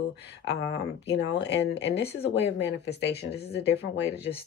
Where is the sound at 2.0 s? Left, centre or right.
Left.